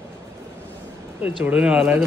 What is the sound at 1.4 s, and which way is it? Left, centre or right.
Speech, centre.